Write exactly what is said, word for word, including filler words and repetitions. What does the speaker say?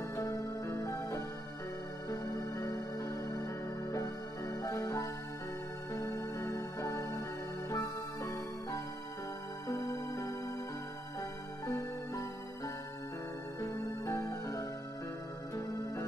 (no speech)